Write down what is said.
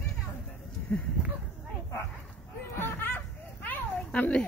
I'm